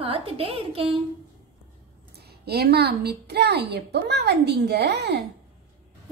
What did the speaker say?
பார்த்துட்டே இருக்கேன். ஏமா மித்ரா, எப்பமா வந்தீங்க?